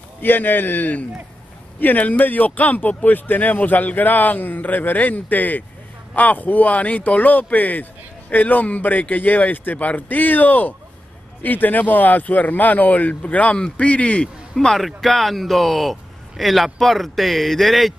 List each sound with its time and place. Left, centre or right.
0.2 s a man's voice: left
14.8 s a man's voice: centre